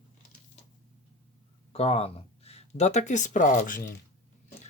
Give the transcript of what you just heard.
Кано. Да, таки справжній.